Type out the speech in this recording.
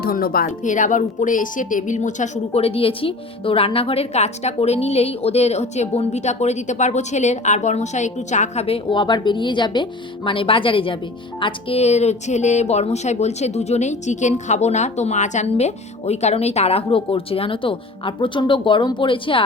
ধন্যবাদ। ফের আবার উপরে এসে টেবিল মোছা শুরু করে দিয়েছি। তো রান্নাঘরের কাজটা করে নিলেই ওদের হচ্ছে বোর্নভিটা করে দিতে পারবো ছেলের, আর বর্মশাই একটু চা খাবে, ও আবার বেরিয়ে যাবে, মানে বাজারে যাবে। আজকের ছেলে বর্মশাই বলছে দুজনেই চিকেন খাবো না, তো মাছ আনবে, ওই কারণেই তাড়াহুড়ো করছে জানো তো। আর প্রচণ্ড গরম পড়েছে।